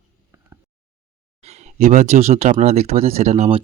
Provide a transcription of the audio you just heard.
এবার যে ওষুধটা আপনারা দেখতে পাচ্ছেন সেটার নাম হচ্ছে।